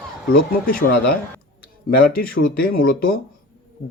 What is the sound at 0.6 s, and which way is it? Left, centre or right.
Speech, left.